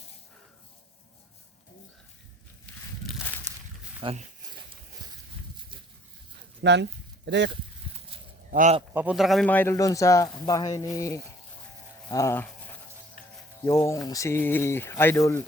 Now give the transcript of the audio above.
Nan. Nan, edi, papunta kami mga idol doon sa bahay ni yung si Idol.